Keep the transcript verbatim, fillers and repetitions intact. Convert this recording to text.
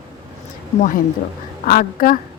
মহেন্দ্র, আজ্ঞা।